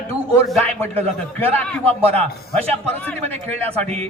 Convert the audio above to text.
Do or die म्हटलं जातं, करा किंवा मरा अशा परिस्थितीमध्ये खेळण्यासाठी.